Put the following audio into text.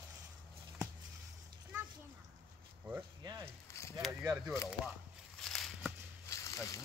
It's not gonna. What? Yeah. Yeah, you got to do it a lot. Like.